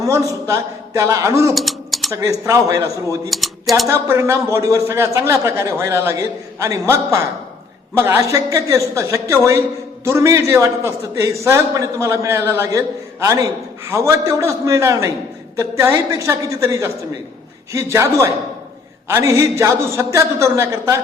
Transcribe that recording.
हार्मोनसुद्धा त्याला अनुरूप सगळे स्त्राव व्हायला सुरू होतील. त्याचा परिणाम बॉडीवर सगळ्या चांगल्या प्रकारे व्हायला लागेल आणि मग पहा, मग अशक्य ते सुद्धा शक्य होईल. दुर्मिळ जे वाटत असतं तेही सहजपणे तुम्हाला मिळायला लागेल आणि हवं तेवढंच मिळणार नाही, तर त्याहीपेक्षा कितीतरी जास्त मिळेल. ही जादू आहे आणि ही जादू सत्यात उतरवण्याकरता.